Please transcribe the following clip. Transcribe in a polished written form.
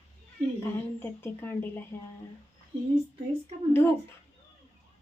काय म्हणतात ते कांडीला ह्या? धूप.